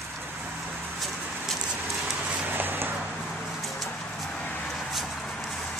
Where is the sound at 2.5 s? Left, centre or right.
Right.